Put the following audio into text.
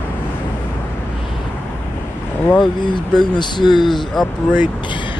A lot of these businesses operate